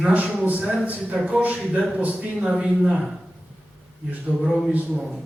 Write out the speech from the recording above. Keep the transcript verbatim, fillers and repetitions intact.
В нашому серці також йде постійна війна між добром і злом.